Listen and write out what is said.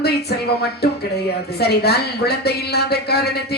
செல்வம் மட்டும் கிடையாது. சரிதான். குழந்தை இல்லாத காரணத்தை.